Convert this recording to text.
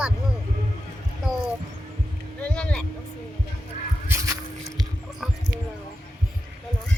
บนู่น โต แล้วนั่นแหละเราซื้อมา แล้วนะ